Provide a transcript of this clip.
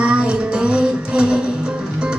いていて。